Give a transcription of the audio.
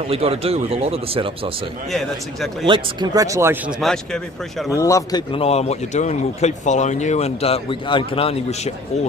Got to do with a lot of the setups I see. Yeah, that's exactly it. Lex, congratulations, mate. Thanks, Kirby. Appreciate it, mate. Love keeping an eye on what you're doing. We'll keep following you, and we can only wish you all